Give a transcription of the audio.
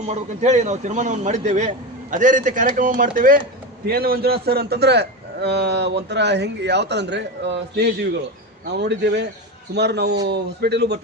ಮಾಡ್ಬೇಕಂತ ಹೇಳಿ ನಾವು ತೀರ್ಮಾನವನ್ನು ಮಾಡಿದ್ದೇವೆ. ಅದೇ ರೀತಿ ಕಾರ್ಯಕ್ರಮ ಮಾಡ್ತೇವೆ. TN Manjunath sir ಅಂತಂದ್ರೆ ಒಂಥರ ಹೆಂಗೆ ಯಾವ ಥರ ಅಂದರೆ ಸ್ನೇಹಜೀವಿಗಳು. ನಾವು ನೋಡಿದ್ದೇವೆ, ಸುಮಾರು ನಾವು ಹಾಸ್ಪಿಟಲು ಬರ್ತಾ.